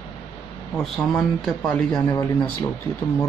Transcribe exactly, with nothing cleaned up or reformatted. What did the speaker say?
और सामान्यतः पाली जाने वाली नस्ल होती है। तो।